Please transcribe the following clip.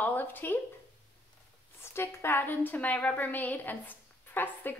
Ball of tape, stick that into my Rubbermaid and press the